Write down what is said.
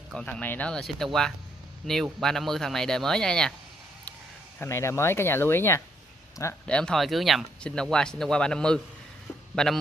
Còn thằng này nó là Shindaiwa New 350, thằng này đời mới nha nha. Thằng này đời mới cả nhà lưu ý nha. Đó, để em thôi cứ nhầm Shindaiwa 350. 350.